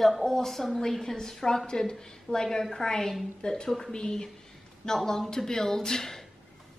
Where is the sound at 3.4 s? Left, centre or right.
Left.